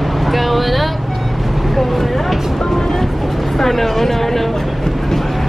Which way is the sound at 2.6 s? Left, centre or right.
Centre.